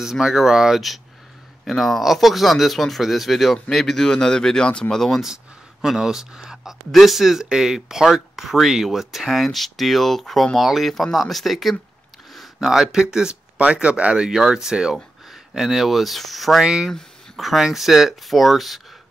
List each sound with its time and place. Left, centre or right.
0.0 s a man's voice: centre
4.9 s a man's voice: centre
5.2 s speech: centre
6.9 s speech: centre
16.6 s speech: centre
17.4 s speech: centre